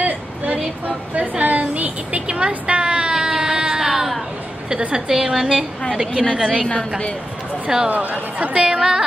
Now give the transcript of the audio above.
ロリポップさんに行ってきました。ちょっと撮影はね、歩きながら行こうか。そう、撮影は。